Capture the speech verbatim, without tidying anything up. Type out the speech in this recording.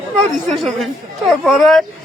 মারিছে সেদিন। তারপরে।